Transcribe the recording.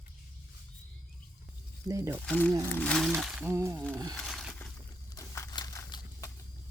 ได้ดอกงามๆ อันนั้นน่ะ